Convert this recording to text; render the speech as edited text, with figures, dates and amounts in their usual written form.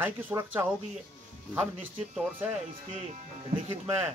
की सुरक्षा होगी। हम निश्चित तौर से इसकी लिखित में।